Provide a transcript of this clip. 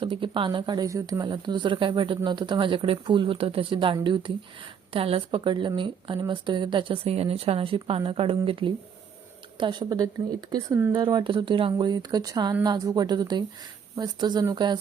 मस्तपैकी पानं काढायची होती मला, तर दुसरं काय भेटत नव्हतं, तर माझ्याकडे फूल होतं, त्याची दांडी होती, त्यालाच पकडलं मी आणि मस्तपैकी त्याच्या सहाय्याने छान अशी पानं काढून घेतली. तर अशा पद्धतीने इतकी सुंदर वाटत होती रांगोळी, इतकं छान नाजूक वाटत होते, मस्त जणू काय.